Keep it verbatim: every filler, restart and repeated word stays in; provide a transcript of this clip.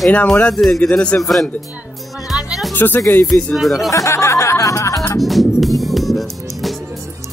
Enamorate del que tenés enfrente. Claro. Bueno, al menos Yo sé que es difícil, pero...